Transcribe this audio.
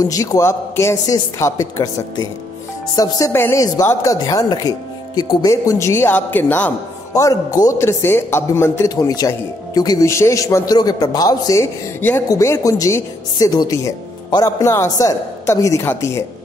कुंजी को आप कैसे स्थापित कर सकते हैं? सबसे पहले इस बात का ध्यान रखें कि कुबेर कुंजी आपके नाम और गोत्र से अभिमंत्रित होनी चाहिए, क्योंकि विशेष मंत्रों के प्रभाव से यह कुबेर कुंजी सिद्ध होती है और अपना असर तभी दिखाती है।